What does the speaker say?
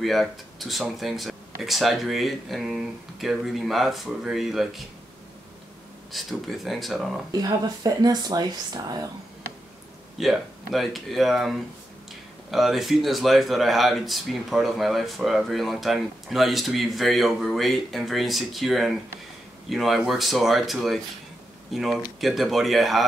React to some things, exaggerate and get really mad for very like stupid things, I don't know. You have a fitness lifestyle. Yeah, like the fitness life that I have, it's been part of my life for a very long time. You know, I used to be very overweight and very insecure, and you know, I worked so hard to like, you know, get the body I have.